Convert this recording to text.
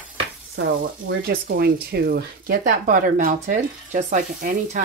So we're just going to get that butter melted, just like any time.